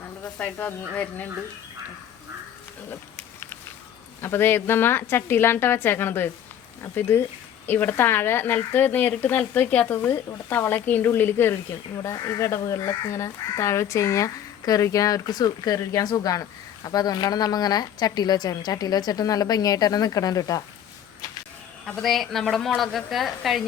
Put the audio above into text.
നല്ല രസമായിട്ട് വരുന്നുണ്ട്. അപ്പോൾ ഇത് നമ്മ ചട്ടിയിലാണ് ട്ടോ വെച്ചേക്കണത്. അപ്പോൾ ഇത് ഇവിടെ താഴെ നിലത്ത് നേരിട്ട് നിലത്ത് വെക്കാത്തത് ഇവിടെ തവളയൊക്കെ ഇതിന്റെ ഉള്ളിൽ കയറിയിരിക്കും. ഇവിടെ ഈ വിടവുകളിലൊക്കെ ഇങ്ങനെ താഴെ വെച്ച് കഴിഞ്ഞാൽ കയറിയിരിക്കാൻ അവർക്ക് കയറിയിരിക്കാൻ സുഖമാണ്. അപ്പോൾ അതുകൊണ്ടാണ് നമ്മ ഇങ്ങനെ ചട്ടിയിൽ വെച്ചേക്കുന്നത്. ചട്ടിയിൽ വെച്ചിട്ട് നല്ല ഭംഗിയായിട്ട് തന്നെ നിൽക്കണുണ്ട് കേട്ടോ. അപ്പോൾ ദേ നമ്മുടെ മുളകൊക്കെ കഴിഞ്ഞ്.